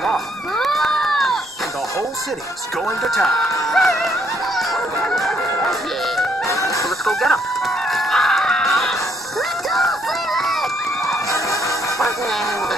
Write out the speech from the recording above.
Long. And the whole city's going to town. Let's go get 'em. Let go, Felix!